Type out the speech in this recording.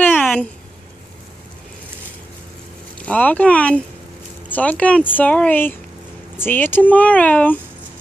Done. All gone. It's all gone. Sorry. See you tomorrow.